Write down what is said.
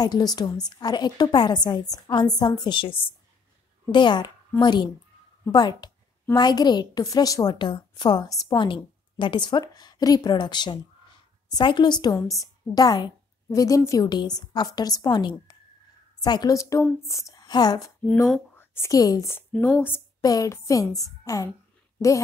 Cyclostomes are ectoparasites on some fishes. They are marine but migrate to freshwater for spawning, that is for reproduction. Cyclostomes die within few days after spawning. Cyclostomes have no scales, no paired fins, and they